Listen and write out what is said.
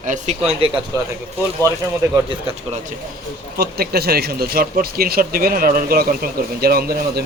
Sequence দিয়ে কাজ করা থাকবে। ফুল বডিটার মধ্যে গর্জিয়াস কাজ করা আছে। প্রত্যেকটা শাড়ি সুন্দর। ঝটপট স্ক্রিনশট দিবেন আর অর্ডারগুলো কনফার্ম করবেন যারা অনলাইনের মাধ্যমে।